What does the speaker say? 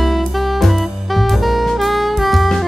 (no speech)